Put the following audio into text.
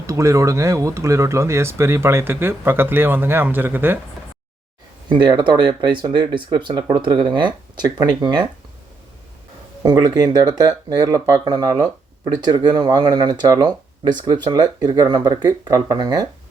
ஊத்துக்குளி ரோடுங்க. ஊத்துக்குளி ரோட்டில் வந்து எஸ் பெரியபாளையத்துக்கு பக்கத்துலேயே வந்துங்க அமைஞ்சிருக்குது. இந்த இடத்தோடைய ப்ரைஸ் வந்து டிஸ்கிரிப்ஷனில் கொடுத்துருக்குதுங்க, செக் பண்ணிக்கோங்க. உங்களுக்கு இந்த இடத்த நேரில் பார்க்கணுன்னாலும் பிடிச்சிருக்குன்னு வாங்கணும்னு நினச்சாலும் டிஸ்கிரிப்ஷனில் இருக்கிற நம்பருக்கு கால் பண்ணுங்கள்.